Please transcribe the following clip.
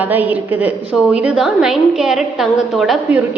தான் இருக்குது. ஸோ இதுதான் 9 கேரட் தங்கத்தோட பியூரிட்டி.